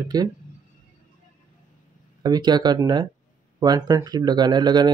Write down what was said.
के अभी क्या करना है, 1 पॉइंट क्लिप लगाना है। लगाने।